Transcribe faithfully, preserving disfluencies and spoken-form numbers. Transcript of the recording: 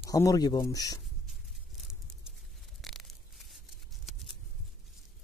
Hamur gibi olmuş.